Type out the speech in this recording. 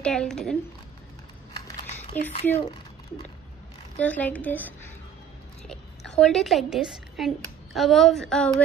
Algorithm. If you just like this, hold it like this, and above.